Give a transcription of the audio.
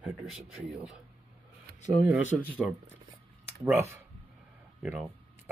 Henderson Field. So, you know, so just a rough, you know,